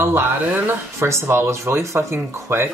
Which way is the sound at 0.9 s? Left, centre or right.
Right.